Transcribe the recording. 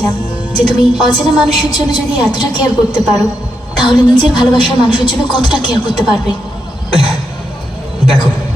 যে তুমি অচেনা মানুষের জন্য যদি এতটা কেয়ার করতে পারো, তাহলে নিজের ভালোবাসার মানুষের জন্য কতটা কেয়ার করতে পারবে। দেখো।